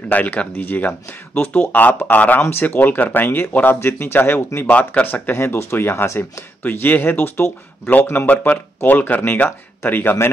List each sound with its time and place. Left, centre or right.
0.1 s speech: left
4.6 s speech: left
5.3 s speech: left